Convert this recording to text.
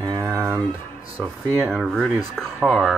And Sophia and Rudy's car.